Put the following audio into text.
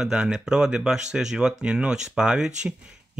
Da ne provode baš sve životinje noć spavajući.